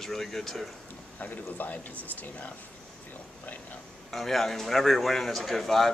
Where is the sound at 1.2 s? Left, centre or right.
Left.